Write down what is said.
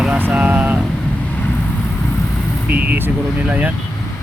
Para sa PE siguro nila yan.